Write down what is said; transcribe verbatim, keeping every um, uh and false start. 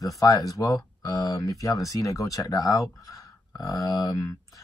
The fight as well. Um, if you haven't seen it, go check that out. Um,